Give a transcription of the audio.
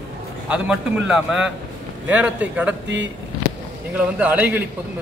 அது மட்டும் இல்லாமல் நேரத்தை கடத்தி எங்களை வந்து அலைகழிப்பதும்.